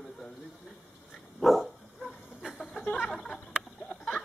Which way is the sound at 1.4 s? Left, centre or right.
Centre.